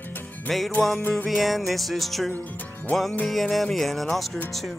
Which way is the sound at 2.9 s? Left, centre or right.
Centre.